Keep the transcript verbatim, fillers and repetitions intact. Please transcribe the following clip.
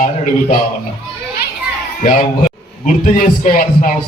అని అడుగుతా ఉన్నా. ఎవ్వరు గుర్తు చేసుకోవాల్సిన అవసరం.